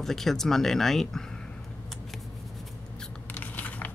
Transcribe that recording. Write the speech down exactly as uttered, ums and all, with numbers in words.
The kids Monday night.